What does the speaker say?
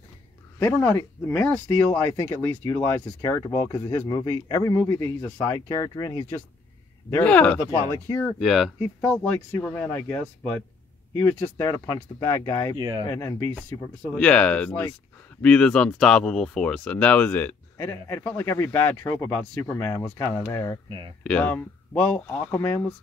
They don't know how to, Man of Steel, I think, at least utilized his character well because of his movie. Every movie that he's a side character in, he's just there for the plot. Like here, he felt like Superman, I guess, but he was just there to punch the bad guy and be Superman. So like, it's like be this unstoppable force, and that was it. And it felt like every bad trope about Superman was kind of there. Yeah. Yeah. Well, Aquaman was